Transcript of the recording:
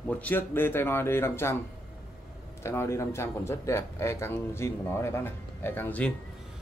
Một chiếc Tannoy D500, Tannoy D500 còn rất đẹp, e căng zin của nó này bác này, e căng zin.